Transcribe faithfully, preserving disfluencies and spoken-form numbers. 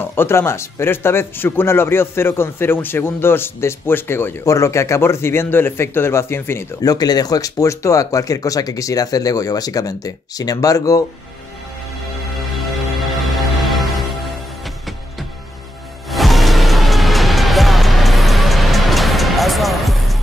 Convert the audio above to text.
Otra más, pero esta vez Sukuna lo abrió cero coma cero uno segundos después que Gojo, por lo que acabó recibiendo el efecto del vacío infinito, lo que le dejó expuesto a cualquier cosa que quisiera hacerle Gojo, básicamente. Sin embargo...